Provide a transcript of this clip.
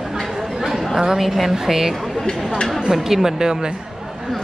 แล้วก็มีแพนเค้ก เหมือนกินเหมือนเดิมเลย